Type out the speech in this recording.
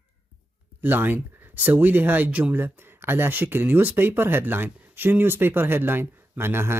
line. سوي لي هاي الجملة على شكل newspaper headline. شنو newspaper headline؟ معناها.